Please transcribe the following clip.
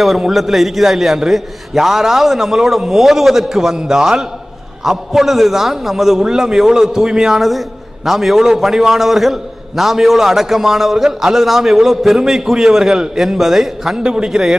வரும் உள்ளத்தில் இருக்குதா இல்லையா என்று. யாராவது நம்மளோட மோதுவதற்கு வந்தால் அப்பொழுதுதான் நமது உள்ளம் எவ்வளவு தூய்மையானது, நாம் எவ்வளவு பணிவானவர்கள், நாம் எவ்வளவு அடக்கமானவர்கள், அல்லது நாம் எவ்வளவு பெருமைக்குரியவர்கள் என்பதை கண்டுபிடிக்கிற.